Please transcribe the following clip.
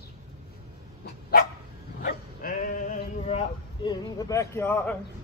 And we're out in the backyard.